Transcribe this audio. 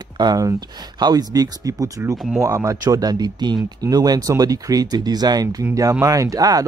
and how it makes people to look more amateur than they think. You know, when somebody creates a design in their mind,